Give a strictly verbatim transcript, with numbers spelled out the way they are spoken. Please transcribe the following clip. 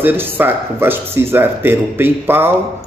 Fazer saque, vais precisar ter o PayPal.